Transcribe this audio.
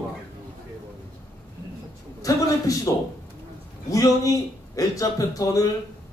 태블릿 PC도 우연히 L자 패턴을